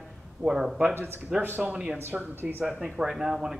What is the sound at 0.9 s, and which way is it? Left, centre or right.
Speech, right.